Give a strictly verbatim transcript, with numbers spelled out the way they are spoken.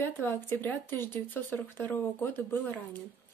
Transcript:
Пятого октября тысяча девятьсот сорок второго года был ранен.